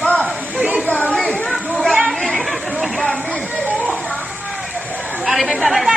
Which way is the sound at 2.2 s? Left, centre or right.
Centre.